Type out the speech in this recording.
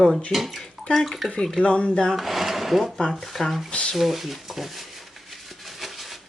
Godzin. Tak wygląda łopatka w słoiku.